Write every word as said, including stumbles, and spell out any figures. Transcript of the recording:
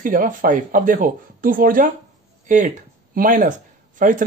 की जगह फाइव। अब देखो टू फोर जा eight minus five three.